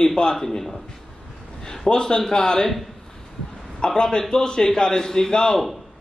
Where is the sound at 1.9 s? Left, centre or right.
Left.